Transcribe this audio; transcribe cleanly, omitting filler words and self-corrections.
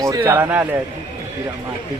मोर्चाला नाही आले आहेत, tidak mati.